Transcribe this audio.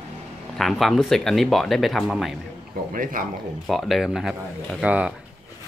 ถามความรู้สึกอันนี้เบาะได้ไปทำมาใหม่ไหม บอกไม่ได้ทำครับผม เบาะเดิมนะครับ แล้วก็